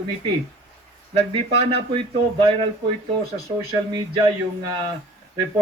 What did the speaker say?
Committee. Nagdipana po ito, viral po ito sa social media yung report.